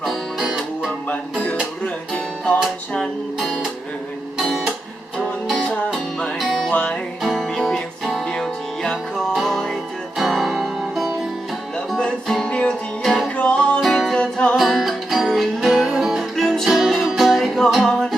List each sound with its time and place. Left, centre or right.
0.0 s music: centre
4.4 s music: centre
6.7 s music: centre
7.2 s music: centre
13.3 s music: centre
13.8 s music: centre
14.5 s music: centre